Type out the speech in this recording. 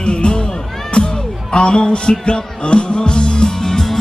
Love, I'm all shook up, uh-huh.